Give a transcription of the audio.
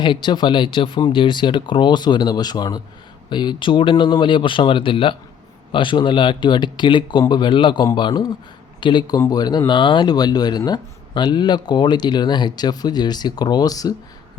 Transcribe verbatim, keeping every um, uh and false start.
H F അല്ല, H എഫും ജേഴ്സിയായിട്ട് cross വരുന്ന പശുവാണ്. അപ്പോൾ ഈ ചൂടിനൊന്നും വലിയ പ്രശ്നം വരത്തില്ല. പശു നല്ല ആക്റ്റീവായിട്ട് കിളിക്കൊമ്പ്, വെള്ളക്കൊമ്പാണ്. കിളിക്കൊമ്പ് വരുന്ന നാല് പല്ല് വരുന്ന നല്ല ക്വാളിറ്റിയിൽ വരുന്ന H F jersey cross.